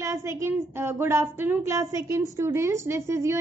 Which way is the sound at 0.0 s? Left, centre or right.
Centre.